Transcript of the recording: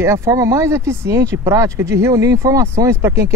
É a forma mais eficiente e prática de reunir informações para quem quer.